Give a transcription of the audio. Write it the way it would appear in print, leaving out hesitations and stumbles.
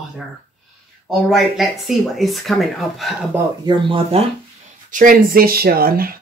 Mother. All right, let's see what is coming up about your mother. Transition.